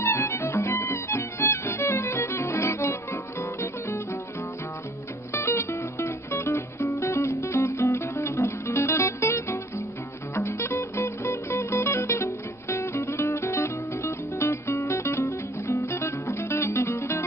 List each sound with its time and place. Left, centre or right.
0.0 s music: left
5.3 s music: left
15.8 s music: left